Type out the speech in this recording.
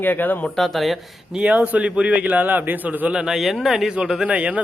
கேட்காத முட்டா தலையன், நீயாவது சொல்லி புரிய வைக்கலாம்ல அப்படின்னு சொல்லிட்டு சொல்ல, நான் என்ன நீ சொல்றது, நான் என்ன